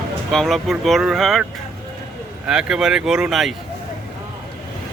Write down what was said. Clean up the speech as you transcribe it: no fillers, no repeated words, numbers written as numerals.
কমলাপুর গরুর হাট, একেবারে গরু নাই।